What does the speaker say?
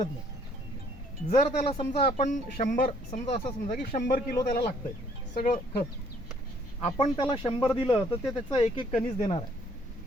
नाही. जर त्याला समजा आपण 100, समजा असं समजा की 100 किलो त्याला लागतंय सगळं खत, आपण त्याला 100 दिलं तर ते त्याचं एक एक कणीस देणार आहे.